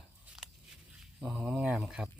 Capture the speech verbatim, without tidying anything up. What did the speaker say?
อ๋องามๆครับ